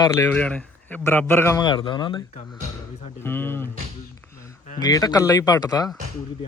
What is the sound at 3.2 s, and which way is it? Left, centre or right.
Speech, centre.